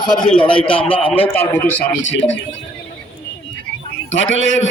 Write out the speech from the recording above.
যে লড়াইটা আমরাও তার মধ্যে সামিল ছিলাম। ঘাটালের।